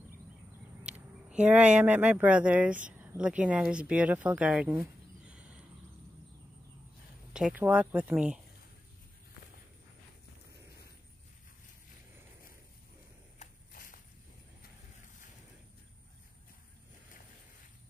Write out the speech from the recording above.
Here I am at my brother's, looking at his beautiful garden. Take a walk with me.